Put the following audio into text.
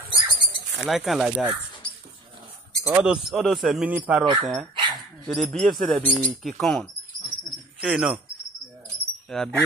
I like am like that. All those mini parrot, eh? They behave say they be kikon. Sure you know. Yeah.